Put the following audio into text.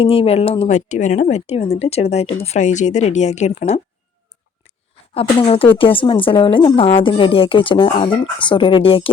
ഇനി ഈ വെള്ളം ഒന്ന് വറ്റി വരണം. വറ്റി വന്നിട്ട് ചെറുതായിട്ടൊന്ന് ഫ്രൈ ചെയ്ത് റെഡിയാക്കി എടുക്കണം. അപ്പോൾ നിങ്ങൾക്ക് വ്യത്യാസം മനസ്സിലാവില്ല. നമ്മൾ ആദ്യം റെഡിയാക്കി വെച്ചിട്ട് റെഡിയാക്കി.